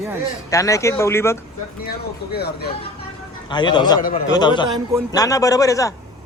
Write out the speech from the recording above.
त्यांना एक एक बाहुली बघ. हा, यो धावजा, यो धावजा. ना ना, बरोबर आहे, जा.